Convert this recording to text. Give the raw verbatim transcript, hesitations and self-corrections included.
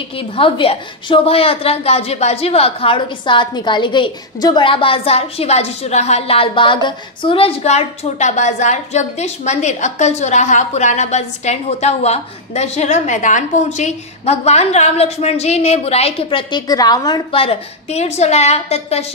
की भव्य शोभा यात्रा गाजे बाजे व अखाड़ों के साथ निकाली गई, जो बड़ा बाजार, शिवाजी चौराहा, लाल बाग, सूरजघाट, छोटा बाजार, जगदीश मंदिर, अक्कल चौराहा, पुराना बस स्टैंड होता हुआ दशहरा मैदान पहुंची। भगवान राम लक्ष्मण जी ने बुराई के प्रतीक रावण पर तीर चलाया। तत्पश्चात।